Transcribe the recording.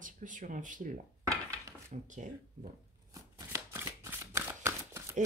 Petit peu sur un fil là. Ok, bon. Et